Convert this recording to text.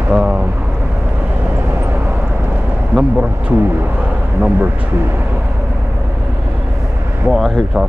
Number two. Boy, I hate talking.